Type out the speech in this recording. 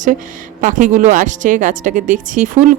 পাখিগুলো আসছে, গাছটাকে দেখছি, ফুল।